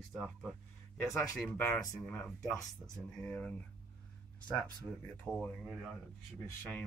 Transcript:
Stuff. But yeah, it's actually embarrassing the amount of dust that's in here, and it's absolutely appalling. Really, I should be ashamed.